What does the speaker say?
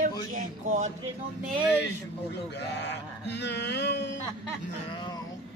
Eu te encontre no mesmo lugar. Não, não.